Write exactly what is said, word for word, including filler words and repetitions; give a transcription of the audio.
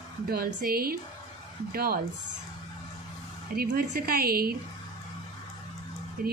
डॉलचं येईल डॉल्स. रिव्हरचं काय येईल?